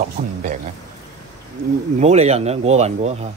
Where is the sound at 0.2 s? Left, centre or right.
Right.